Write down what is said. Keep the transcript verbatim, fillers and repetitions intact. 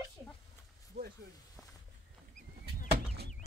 بوش.